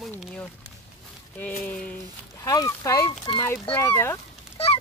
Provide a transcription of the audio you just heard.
Nnyo. High five to my brother.